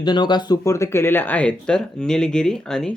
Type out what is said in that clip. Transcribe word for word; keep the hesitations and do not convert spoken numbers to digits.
युद्धनौका सुपूर्द केलेल्या आहेत? तर निलगिरी आणि.